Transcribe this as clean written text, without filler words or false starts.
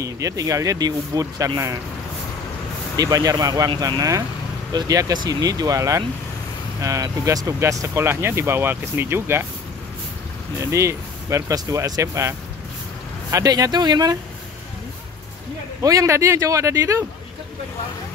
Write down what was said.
Dia tinggalnya di Ubud sana, di Banjarmawang sana. Terus dia ke sini jualan, tugas-tugas sekolahnya dibawa ke sini juga. Jadi baru kelas 2 SMA. Adiknya tuh gimana? Oh, yang tadi, yang cowok tadi itu?